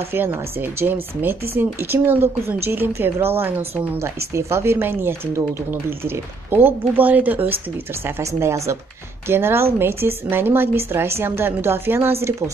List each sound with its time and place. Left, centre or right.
0.1 s speech: right
8.0 s speech: right